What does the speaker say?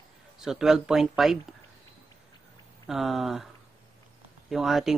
So 12.5. Yung ating